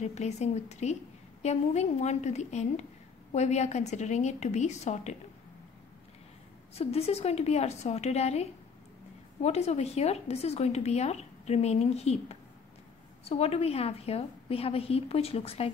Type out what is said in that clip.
Replacing with 3, we are moving 1 to the end where we are considering it to be sorted. So this is going to be our sorted array. What is over here? This is going to be our remaining heap. So what do we have here? We have a heap which looks like